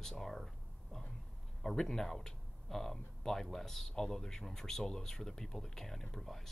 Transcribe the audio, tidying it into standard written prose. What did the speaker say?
Are written out by Les, although there's room for solos for the people that can improvise.